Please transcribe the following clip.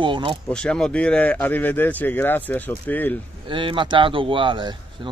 Buono. Possiamo dire arrivederci e grazie a Sottil? Ma tanto uguale. Se non